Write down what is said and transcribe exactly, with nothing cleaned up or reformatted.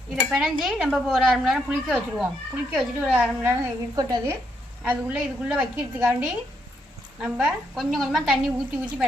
இதை பிணைஞ்சி நம்ம இப்போ ஒரு அரை மணி நேரம் புளிக்க வச்சுருவோம். புளிக்க வச்சுட்டு ஒரு அரை மணி நேரம் இருக்கட்டும். அது அதுக்குள்ளே இதுக்குள்ளே வைக்கிறதுக்காண்டி நம்ம கொஞ்சம் கொஞ்சமாக தண்ணி ஊற்றி ஊற்றி.